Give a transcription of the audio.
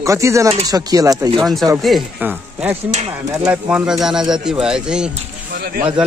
कतिजनाले सकिएला त यो जनशक्ति? म्याक्सिमम हामीहरूलाई 15 जना जति भए चाहिँ मजाले।